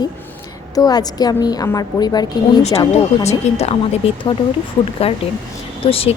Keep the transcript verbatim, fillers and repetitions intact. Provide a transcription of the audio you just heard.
তো আজকে আমি আমার পরিবারকে নিয়ে যাব। হচ্ছে কিন্তু আমাদের বেথুয়াডহরি ফুড গার্ডেন। তো সে।